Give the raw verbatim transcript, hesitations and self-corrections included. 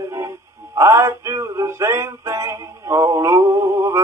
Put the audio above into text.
I'd do the same thing all over.